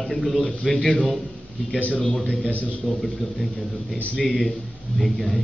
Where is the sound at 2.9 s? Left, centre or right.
Centre.